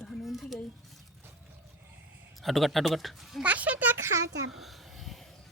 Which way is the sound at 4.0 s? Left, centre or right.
Right.